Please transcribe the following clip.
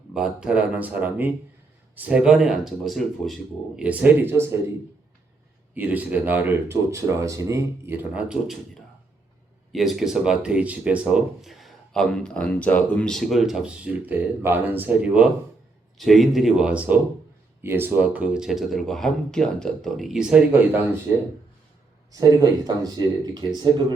마태라는 사람이 세관에 앉은 것을 보시고, 예, 세리죠, 세리. 이르시되 나를 쫓으라 하시니 일어나 쫓으니라. 예수께서 마태의 집에서 앉아 음식을 잡수실 때 많은 세리와 죄인들이 와서 예수와 그 제자들과 함께 앉았더니, 이 세리가 이 당시에 이렇게 세금을